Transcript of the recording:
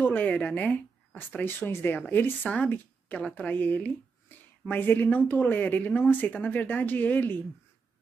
Tolera, né, as traições dela. Ele sabe que ela trai ele, mas ele não tolera, ele não aceita. Na verdade, ele